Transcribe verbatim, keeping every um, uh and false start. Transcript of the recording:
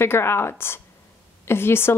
Figure out if you select.